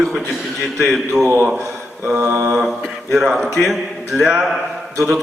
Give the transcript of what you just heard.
Виході підійти до Іранки для додаткового.